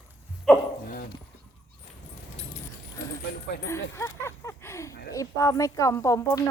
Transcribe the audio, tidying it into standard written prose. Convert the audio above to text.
ลุกไปลุกไปลุกเลย อีปอบไม่กล่อมผมผม